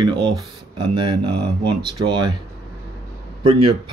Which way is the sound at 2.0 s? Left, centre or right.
Centre.